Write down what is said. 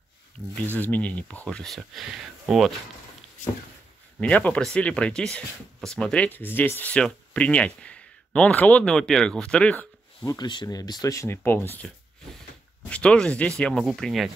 Без изменений, похоже, все. Вот. Меня попросили пройтись, посмотреть, здесь все принять. Но он холодный, во-первых. Во-вторых, выключенный, обесточенный полностью. Что же здесь я могу принять?